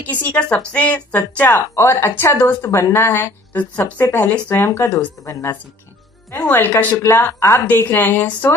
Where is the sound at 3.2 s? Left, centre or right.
Left.